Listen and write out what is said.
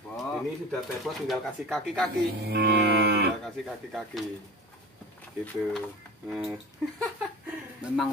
Ini sudah tebos, tinggal kasih kaki-kaki. Tinggal kasih kaki-kaki. Gitu. Memang.